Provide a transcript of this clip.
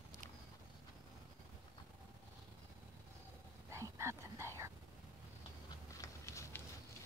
There ain't nothing there.